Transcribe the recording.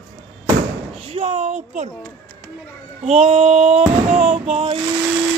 या ऊपर, ओ भाई।